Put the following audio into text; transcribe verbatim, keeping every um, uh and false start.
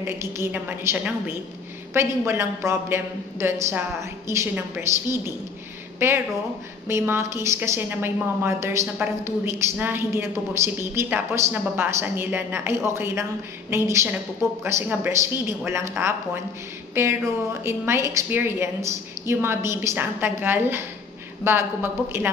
Nag-gain naman siya ng weight, pwedeng walang problem doon sa issue ng breastfeeding. Pero may mga case kasi na may mga mothers na parang two weeks na hindi nagpupoop si baby, tapos nababasa nila na ay okay lang na hindi siya nagpupoop kasi nga breastfeeding, walang tapon. Pero in my experience, yung mga babies na ang tagal bago magpoop, ilang